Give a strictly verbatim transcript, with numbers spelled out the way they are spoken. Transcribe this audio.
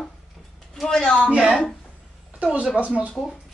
Bruno. Nie. Kto używa smoczków?